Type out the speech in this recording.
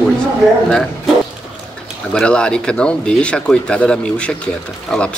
Coisa, né? Agora a Larica não deixa a coitada da Miúcha quieta. Olha lá pra